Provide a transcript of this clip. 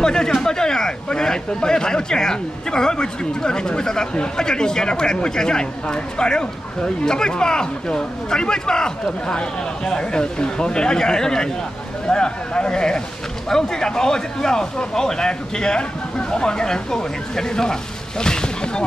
这正，摆这样，摆这样，摆一台要正啊！这百块买一百一百30，啊，这你钱来过来买正正，100了，10尾100，12尾100。跟拍的普通的来啊，来来，来讲这个包好，这主要做包来，去起来，包包起来，过下这个你创啊？小弟。